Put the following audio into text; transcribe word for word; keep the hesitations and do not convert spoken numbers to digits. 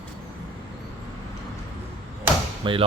ไม่ร